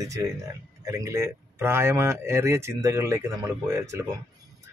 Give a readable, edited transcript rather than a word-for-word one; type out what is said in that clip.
കഴിഞ്ഞാൽ, അല്ലെങ്കിൽ പ്രായമേറിയ ചിന്തകളിലേക്ക് നമ്മൾ പോയാൽ ചിലപ്പം.